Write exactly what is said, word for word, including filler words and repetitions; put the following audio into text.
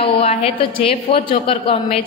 हुआ है, तो J for joker को हम मैच।